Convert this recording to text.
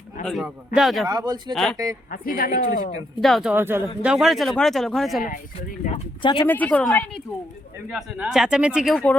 যাও যাও। বাবা বলছিল 4টে 41 ট্রেন। যাও, চলো চলো, যাও, ঘরে চলো, ঘরে চলো, ঘরে চলো। চেঁচামেচি করো না, চেঁচামেচি কেউ করো।